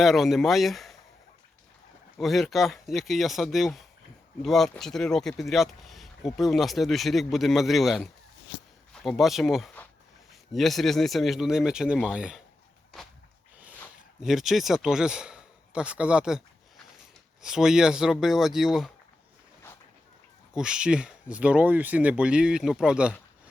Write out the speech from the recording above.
Неро немає огірка, який я садив 2 чи 3 роки підряд. Купив, на слідуючий рік буде Мадрилен. Побачимо, є різниця між ними чи немає. Гірчиця теж, так сказати, своє зробила діло. Кущі здорові, всі не боліють. Ну, правда,